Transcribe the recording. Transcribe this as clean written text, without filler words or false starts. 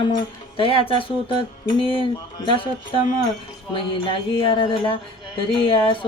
तयाचा सूत दासोत्तम मही लागी आराधला तरी या.